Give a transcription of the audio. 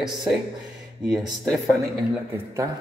C y Stephanie es la que está.